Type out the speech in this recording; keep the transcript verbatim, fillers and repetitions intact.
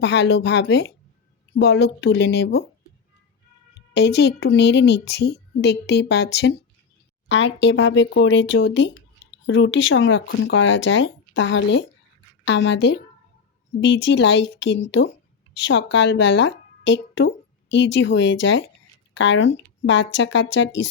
ভালোভাবে বলক তুলে নেব। এই যে একটু নেড়ে নিচ্ছি, দেখতেই পাচ্ছেন। আর এভাবে করে যদি রুটি সংরক্ষণ করা যায় তাহলে আমাদের বিজি লাইফ কিন্তু সকালবেলা একটু ইজি হয়ে যায়, কারণ বাচ্চা কাচ্চার।